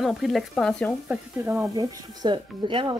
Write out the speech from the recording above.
Ont pris de l'expansion, fait que c'est vraiment bien, puis je trouve ça vraiment,